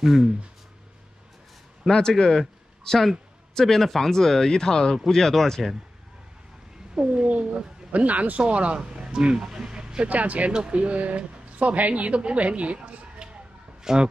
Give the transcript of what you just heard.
嗯，那这个像这边的房子一套估计要多少钱？哦，很难说了。这价钱都不说便宜都不便宜。